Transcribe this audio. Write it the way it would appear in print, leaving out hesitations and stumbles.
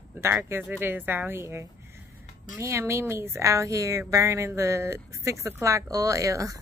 Dark as it is out here. Me and Mimi's out here burning the 6 o'clock oil.